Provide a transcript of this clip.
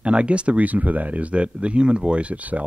And I guess the reason for that is that the human voice itself